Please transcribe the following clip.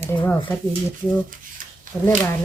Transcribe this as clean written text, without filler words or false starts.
ได้เว้ากับอีอีทอยู่ เพิ่นเลยว่า